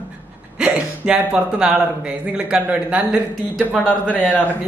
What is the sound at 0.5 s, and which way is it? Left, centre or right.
A man's voice, centre.